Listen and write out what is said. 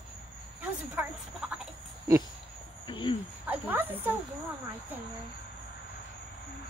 That was a burnt spot. Like, why is it so warm right there?